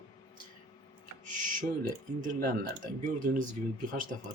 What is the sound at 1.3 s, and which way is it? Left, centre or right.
Speech, right.